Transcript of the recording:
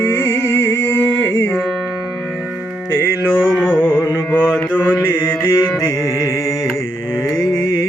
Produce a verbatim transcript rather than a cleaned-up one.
এলো মন বদলের দিন।